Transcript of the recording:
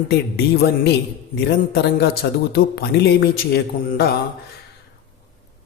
అంటే D1ని నిరంతరంగా చదువుతూ పనులేమీ చేయకుండా.